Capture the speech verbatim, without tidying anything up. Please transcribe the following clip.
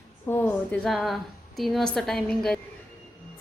हो, त्याचा तीन वाजता टायमिंग आहे.